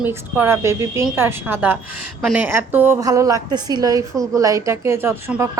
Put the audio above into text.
Mixed করা baby pink আর সাদা, মানে এত ভালো লাগতেছিল এই ফুলগুলা। এটাকে যত সম্ভব।